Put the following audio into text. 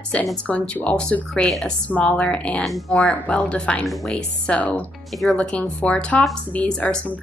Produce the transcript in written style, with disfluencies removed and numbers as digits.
And it's going to also create a smaller and more well-defined waist. So if you're looking for tops, these are some